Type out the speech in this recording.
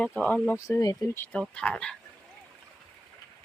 Nyob tau ob hnub xwb es twb tsis tau tham lawm.